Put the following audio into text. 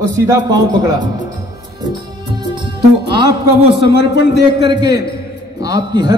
और सीधा पांव पकड़ा। तो आपका वो समर्पण देख करके आपकी हर।